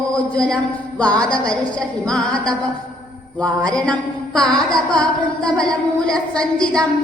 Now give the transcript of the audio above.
ജ്വലം വാദപരുഷ ഹിമാതപ വാരണം പാദപവൃന്ദഫലമൂല സഞ്ചിതം.